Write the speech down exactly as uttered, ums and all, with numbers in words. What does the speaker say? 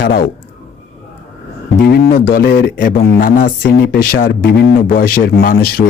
এছাড়াও বিভিন্ন দলের এবং নানা শ্রেণী পেশার বিভিন্ন বয়সের মানুষ রয়েছে।